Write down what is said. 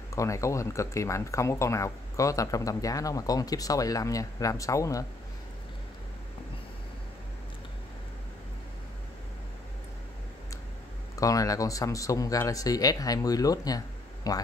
Con này cấu hình cực kỳ mạnh, không có con nào có tầm trong tầm giá nó mà có con chip 675 nha, RAM 6 nữa. Con này là con Samsung Galaxy S20 Plus nha, ngoại.